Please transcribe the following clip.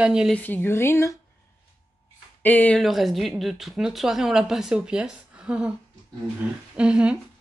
Gagné les figurines. Et le reste de toute notre soirée, on l'a passé aux pièces.